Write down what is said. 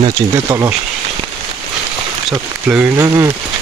No tseem tab tom los tshaj plaws na.